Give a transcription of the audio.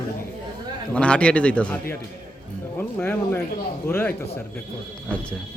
মানে হাঁটি হাঁটি যাইতাছে? হাঁটি হাঁটি। এখন মানে ঘুরে আইতাছে আর ব্যাক করে। আচ্ছা।